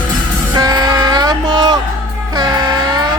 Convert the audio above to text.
Kemo,